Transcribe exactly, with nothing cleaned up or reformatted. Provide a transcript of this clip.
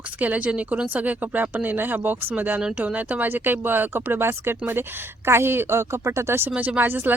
केला, जेणेकरून सगळे कपडे आपण आहे ना ह्या बॉक्समध्ये आणून ठेवू. नाही तर माझे काही ब कपडे बास्केटमध्ये, काही अ, कपाटात असे म्हणजे माझ्याच.